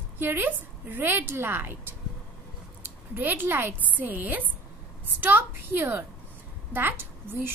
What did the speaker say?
Here is red light. Red light says stop here, that we